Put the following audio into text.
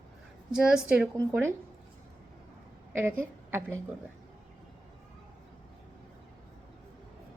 Just এরকম করে এটাকে অ্যাপ্লাই করবে।